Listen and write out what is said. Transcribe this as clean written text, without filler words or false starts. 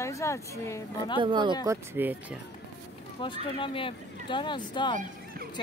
Izaći Eto malo kod cvijeća. Pošto nam je danas dan.